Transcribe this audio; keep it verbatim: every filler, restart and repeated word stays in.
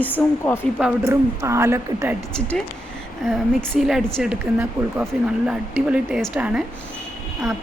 ഐസും coffee പൗഡറും പാലൊക്കെ ഇട്ട് അടിച്ചിട്ട് മിക്സിയിൽ അടിച്ചെടുക്കുന്ന കൂൾ കോഫി നല്ല അടിപൊളി ടേസ്റ്റാണ്.